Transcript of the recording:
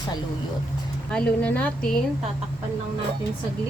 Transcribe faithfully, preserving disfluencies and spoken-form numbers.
Saluyot. Halo na natin, tatakpan lang natin saglit.